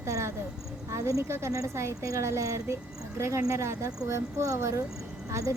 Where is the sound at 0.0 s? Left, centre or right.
Right.